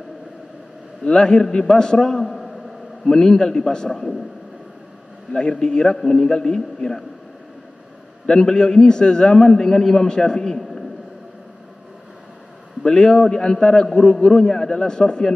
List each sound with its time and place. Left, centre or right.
1.0 s a man's voice: centre
3.1 s a man's voice: centre
5.3 s a man's voice: left
8.3 s a man's voice: centre
12.8 s a man's voice: centre